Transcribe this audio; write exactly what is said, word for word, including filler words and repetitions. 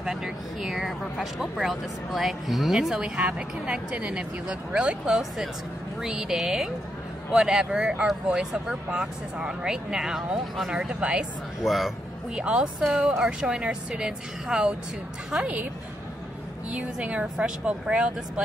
Vendor here, refreshable braille display. Mm-hmm. And so we have it connected, and if you look really close, it's reading whatever our voiceover box is on right now on our device. Wow. We also are showing our students how to type using a refreshable braille display.